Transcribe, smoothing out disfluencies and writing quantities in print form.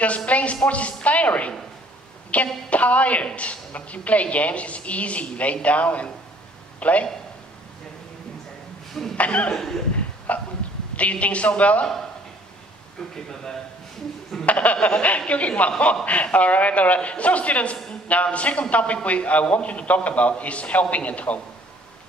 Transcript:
Because playing sports is tiring. You get tired. But you play games, it's easy. You lay down and play. Do you think so, Bella? Cooking my. Cooking mama. All right, all right. So students, now the second topic I want you to talk about is helping at home.